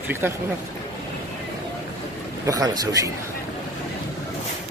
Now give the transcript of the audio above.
Vliegtuig gebracht. We gaan het zo zien.